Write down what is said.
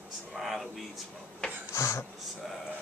It's a lot of weed smoke. It's,